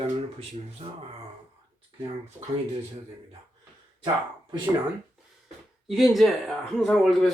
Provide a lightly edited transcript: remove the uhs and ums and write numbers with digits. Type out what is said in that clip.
화면을 보시면서 그냥 강의 들으셔도 됩니다. 자, 보시면 이게 이제 항상 월급에서.